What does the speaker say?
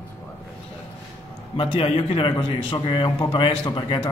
Squadra, ripeto. Mattia, io chiuderei così, so che è un po' presto perché tra